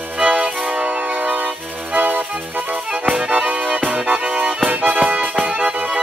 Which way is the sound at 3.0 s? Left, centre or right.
Right.